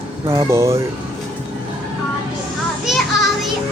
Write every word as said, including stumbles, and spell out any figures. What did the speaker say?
Ne boy? Abi, abi, abi.